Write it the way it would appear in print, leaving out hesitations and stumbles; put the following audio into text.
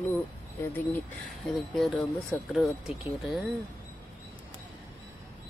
எதுங்கி இதுக்கு பேர் வந்து சக்கரவர்த்தி கீரை.